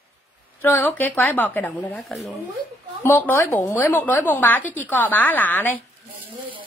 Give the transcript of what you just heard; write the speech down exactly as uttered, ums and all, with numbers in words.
Rồi ok, quay bỏ cái đống này ra cả luôn. Một đôi bốn mươi, một đôi bốn ba cho chị cò bá lạ này.